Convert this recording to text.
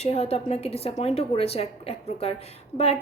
সে হয়তো আপনাকে ডিসঅ্যাপয়েন্টও করেছে এক প্রকার, বা।